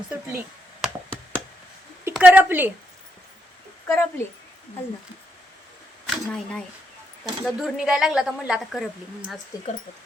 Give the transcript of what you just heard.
सुटली ती, करपली करपली. हल ना. नाही नाही, त्यातला धूर निघायला लागला तर म्हणलं आता करपली. आज ते करपत.